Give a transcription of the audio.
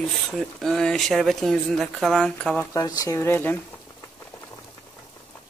Şerbetin yüzünde kalan kabakları çevirelim.